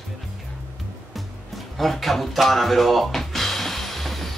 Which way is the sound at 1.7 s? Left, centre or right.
Centre.